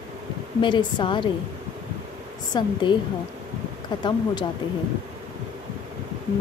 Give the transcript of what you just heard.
मेरे सारे संदेह ख़त्म हो जाते हैं।